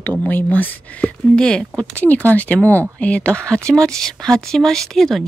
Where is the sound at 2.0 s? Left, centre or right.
Left; by 5.2 s centre.